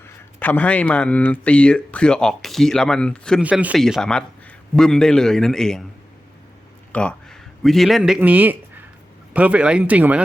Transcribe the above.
ทำให้มันตีเผื่อออกคีแล้วมันขึ้นเส้น4สามารถบึ้มได้เลยนั่นเอง ก็วิธีเล่น deck นี้ Perfect Ride จริงๆของมัน